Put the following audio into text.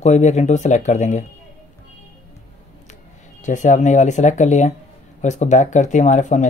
कोई भी एक रिंगटोन सेलेक्ट कर देंगे। जैसे आपने ये वाली सेलेक्ट कर ली है और इसको बैक करते ही हमारे फ़ोन में।